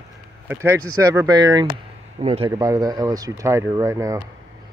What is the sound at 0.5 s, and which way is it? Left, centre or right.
Speech, centre.